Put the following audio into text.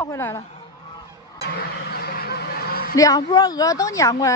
回来了，两波鹅都撵过来。